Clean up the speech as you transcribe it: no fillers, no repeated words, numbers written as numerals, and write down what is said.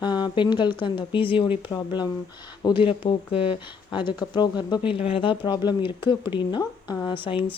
பெண்களுக்கு அந்த PCOD problem, உதிரப்போக்கு, அதுக்கப்புறம் கர்ப்பப்பையில் வேறு ஏதாவது ப்ராப்ளம் இருக்குது அப்படின்னா சயின்ஸ்.